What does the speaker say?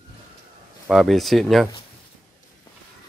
Ba bi xịn nhá.